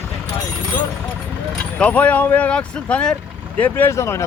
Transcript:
Kafayı havaya kalksın Taner. Debriyajdan oynat.